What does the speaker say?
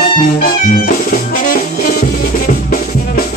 (no speech)